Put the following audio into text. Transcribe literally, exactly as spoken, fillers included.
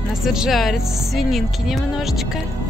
У нас тут жарятся свининки немножечко.